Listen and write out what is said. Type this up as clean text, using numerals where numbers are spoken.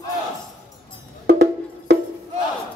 (no speech)